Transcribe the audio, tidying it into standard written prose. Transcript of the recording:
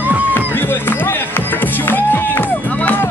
Be respect, Sugar King.